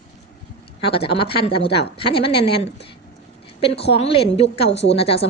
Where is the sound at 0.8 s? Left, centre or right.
Left.